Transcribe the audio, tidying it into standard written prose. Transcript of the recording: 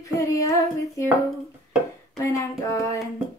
Prettier with you when I'm gone.